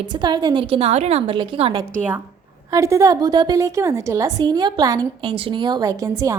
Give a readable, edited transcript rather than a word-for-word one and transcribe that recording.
താഴെ തന്നിരിക്കുന്ന ആ ഒരു നമ്പറിലേക്ക് കോൺടാക്ട് ചെയ്യുക. അടുത്തത് അബുദാബിയിലേക്ക് വന്നിട്ടുള്ള senior planning engineer vacancy.